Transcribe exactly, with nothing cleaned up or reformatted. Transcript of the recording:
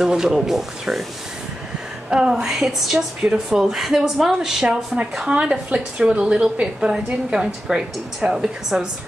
Do a little walkthrough. Oh, it's just beautiful. There was one on the shelf and I kind of flicked through it a little bit, but I didn't go into great detail because I was